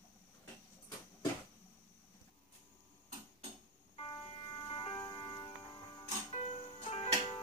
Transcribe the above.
(no speech)